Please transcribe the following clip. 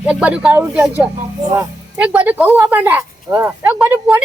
એક બાજુ કાળું ટેન્શન, એક બાજુ કહું આપણને, એક બાજુ.